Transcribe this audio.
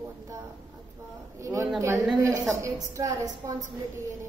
ಅಂತ ಅಥವಾ ನಮ್ಮ ಅಣ್ಣನ ಎಕ್ಸ್ಟ್ರಾ ರೆಸ್ಪಾನ್ಸಿಬಿಲಿಟಿ?